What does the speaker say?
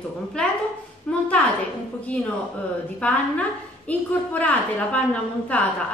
Completo, montate un pochino di panna, incorporate la panna montata.